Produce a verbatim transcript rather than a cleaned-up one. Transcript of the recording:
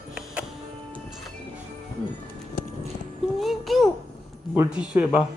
물티슈 해봐.